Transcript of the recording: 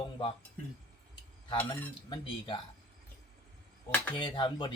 งบ่ ถ้ามันดีก็โอเค ถ้ามันบ่ด